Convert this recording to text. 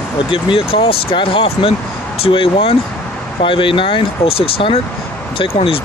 Or give me a call, Scott Hoffman, 281-589-0600. And take one of these